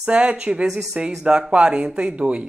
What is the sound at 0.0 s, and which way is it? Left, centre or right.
Speech, right.